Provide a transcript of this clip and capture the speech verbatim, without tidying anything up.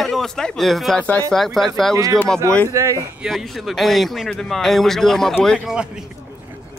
Yeah, fact, fact, fact, fact, fact. What's good, my boy? Today? Yo, you should look way cleaner than mine. Aim, what's good, my boy?